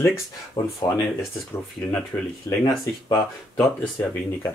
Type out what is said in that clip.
Slicks und vorne ist das Profil natürlich länger sichtbar. Dort ist ja weniger.